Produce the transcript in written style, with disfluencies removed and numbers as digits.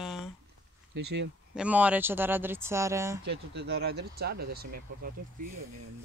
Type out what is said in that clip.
Sì. Le more c'è da raddrizzare. C'è tutto da raddrizzare, adesso mi ha portato il filo e.